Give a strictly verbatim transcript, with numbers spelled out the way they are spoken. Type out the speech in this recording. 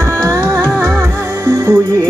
ผู้หญิ